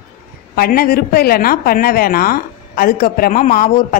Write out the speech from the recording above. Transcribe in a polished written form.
பண்ண விருப்பம் இல்லைன்னா பண்ண வேணாம். அதுக்கப்புறமா மாவு ஒரு